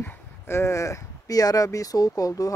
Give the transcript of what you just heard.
Bir ara bir soğuk oldu.